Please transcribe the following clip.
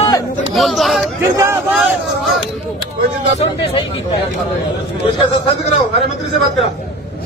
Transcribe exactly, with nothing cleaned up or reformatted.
जिंदाबाद। इसका सस्पेंड कराओ, हमारे मंत्री से बात करा।